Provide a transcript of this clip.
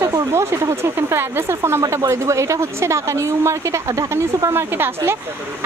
করবো সেটা হচ্ছে এখানকার অ্যাড্রেস আর ফোন নাম্বারটা বলে দিব। এটা হচ্ছে ঢাকা নিউ মার্কেটে, ঢাকা নিউ সুপার মার্কেটে আসলে।